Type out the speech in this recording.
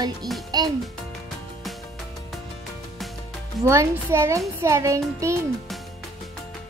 E N. 1 7 17.